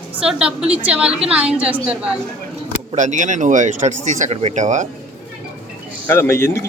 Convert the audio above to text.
So డబ్బులు ఇచ్చే వాళ్ళకి న్యాయం చేస్తారు వాళ్ళు. ఇప్పుడు అందుకనే నువ్వు స్టడ్స్ తీసి అక్కడ పెట్టావా? కాదమ్మా, ఎందుకు?